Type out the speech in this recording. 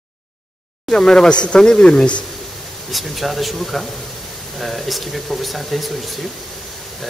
Hocam merhaba, sizi tanıyabilir miyiz? İsmim Çağdaş Ulukan. Eski bir profesyonel tenis oyuncusuyum.